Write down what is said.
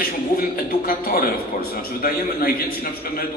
Jesteśmy głównym edukatorem w Polsce, znaczy wydajemy najwięcej na przykład na edukację.